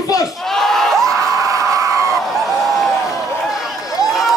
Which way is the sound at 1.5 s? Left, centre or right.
Right.